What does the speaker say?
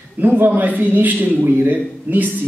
Nu va mai fi nici tânguire, nici